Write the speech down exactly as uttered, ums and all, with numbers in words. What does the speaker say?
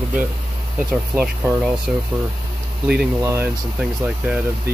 Bit. That's our flush cart also for bleeding the lines and things like that of the.